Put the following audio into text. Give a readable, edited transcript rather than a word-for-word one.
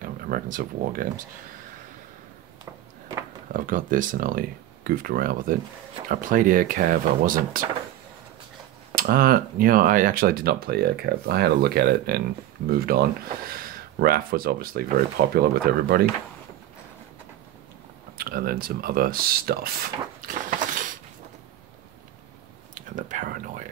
American Civil War games. I've got this and only goofed around with it. I played AirCav. I wasn't... you know, I actually did not play AirCav. I had a look at it and moved on. RAF was obviously very popular with everybody. And then some other stuff. And the Paranoia.